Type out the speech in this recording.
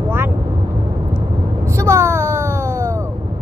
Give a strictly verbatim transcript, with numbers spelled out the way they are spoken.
One. Super.